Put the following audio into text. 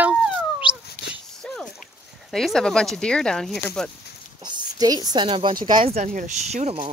So They used to have a bunch of deer down here, but the state sent a bunch of guys down here to shoot them all.